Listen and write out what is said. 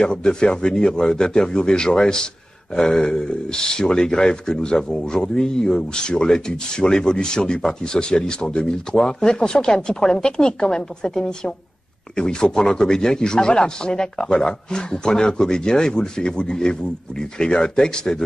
De faire venir, d'interviewer Jaurès sur les grèves que nous avons aujourd'hui, ou sur l'étude, sur l'évolution du Parti socialiste en 2003. Vous êtes conscient qu'il y a un petit problème technique quand même pour cette émission? Et oui, il faut prendre un comédien qui joue Jaurès. Voilà, on est d'accord. Voilà. Vous prenez un comédien et vous lui écrivez un texte.